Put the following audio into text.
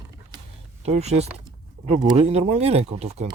To już jest do góry i normalnie ręką to wkręcam.